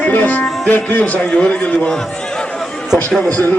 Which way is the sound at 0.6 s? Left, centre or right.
Left.